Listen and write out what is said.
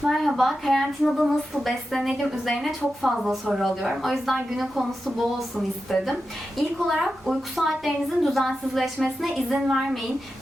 Merhaba, karantinada nasıl beslenelim üzerine çok fazla soru alıyorum. O yüzden günün konusu bu olsun istedim. İlk olarak uyku saatlerinizin düzensizleşmesine izin vermeyin.